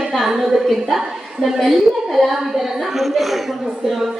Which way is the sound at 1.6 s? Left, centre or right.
Centre.